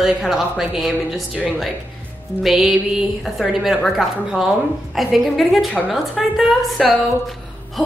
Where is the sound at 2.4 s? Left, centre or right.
Centre.